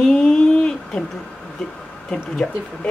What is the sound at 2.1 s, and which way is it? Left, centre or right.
Speech, left.